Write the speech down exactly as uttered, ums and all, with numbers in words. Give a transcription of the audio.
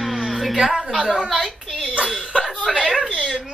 Regarde. I don't like it. I don't like it.